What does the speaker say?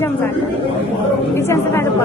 Zaten. Geçen sefer de bu.